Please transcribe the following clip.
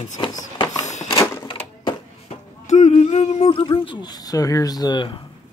Pencils. I didn't have the marker pencils. So here's the